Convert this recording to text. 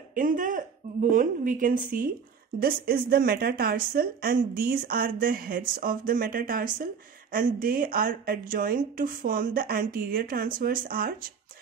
In the bone, we can see this is the metatarsal and these are the heads of the metatarsal, and they are adjoined to form the anterior transverse arch.